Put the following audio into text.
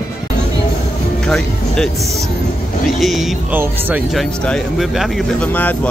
Okay, it's the eve of St. James Day and we're having a bit of a mad one.